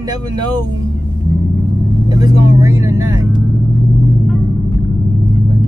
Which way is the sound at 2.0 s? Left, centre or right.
Centre.